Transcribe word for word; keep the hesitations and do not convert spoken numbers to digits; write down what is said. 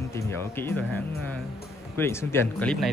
Tìm hiểu kỹ rồi hãng quyết định xuống tiền. Clip này.